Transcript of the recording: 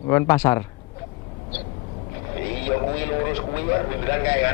Nggon pasar. Iya, kuwi lurus kuwi kan bunderan kae kan.